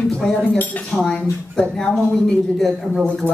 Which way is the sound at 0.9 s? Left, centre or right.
Centre.